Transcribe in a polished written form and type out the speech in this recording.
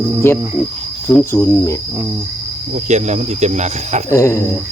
700 แหม บ่เขียนแล้วมันสิเต็มหน้ากระดาษ เออ